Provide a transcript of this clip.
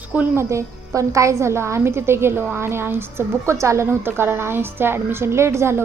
स्कूलमध्ये. पण काय झालं, आम्ही तिथे गेलो आणि अंशचं बुकच आलं नव्हतं, कारण अंशचं ॲडमिशन लेट झालं.